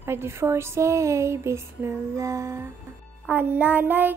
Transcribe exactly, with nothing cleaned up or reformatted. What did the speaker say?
But before say Bismillah. Allah like.